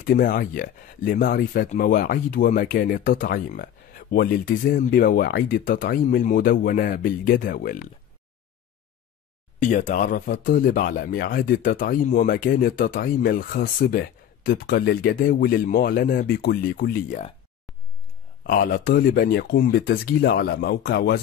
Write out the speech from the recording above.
الاجتماعي لمعرفة مواعيد ومكان التطعيم، والالتزام بمواعيد التطعيم المدونة بالجداول. يتعرف الطالب على ميعاد التطعيم ومكان التطعيم الخاص به طبقا للجداول المعلنة بكل كلية. على الطالب أن يقوم بالتسجيل على موقع وزارة.